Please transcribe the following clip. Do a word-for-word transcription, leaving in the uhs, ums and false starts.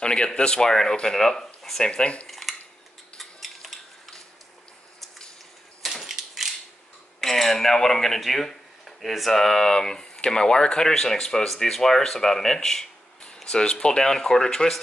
I'm gonna get this wire and open it up. Same thing. And now what I'm gonna do is um, get my wire cutters and expose these wires about an inch. So just pull down, quarter twist.